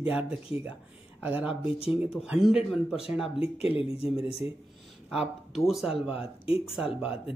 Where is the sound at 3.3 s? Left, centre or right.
Left.